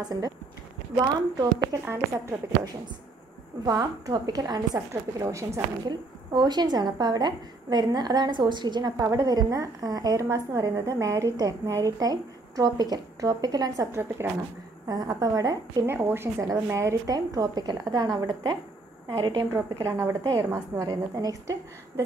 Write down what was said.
ഉണ്ട്. Warm tropical and sub tropical oceans. Warm tropical and sub tropical oceans ആണെങ്കിൽ oceans ആണ്. അപ്പോൾ അവിടെ വരുന്ന, അതാണ് സോഴ്സ് റീജിയൻ. അപ്പോൾ അവിടെ വരുന്ന എയർ മാസ് എന്ന് പറയുന്നത് maritime, tropical and sub tropical ആണ്. അപ്പോൾ അവിടെ പിന്നെ ഓഷ്യൻസ് ആണ്. അപ്പോൾ മാരിടൈം ട്രോപ്പിക്കൽ, അതാണ് അവിടുത്തെ മാരിടൈം ട്രോപ്പിക്കലാണ് അവിടുത്തെ എയർ മാസ് എന്ന് പറയുന്നത്. Next, the